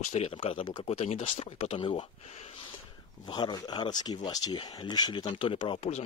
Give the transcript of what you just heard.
Пустыре там когда-то был какой-то недострой, потом его в городские власти лишили там то ли права пользования.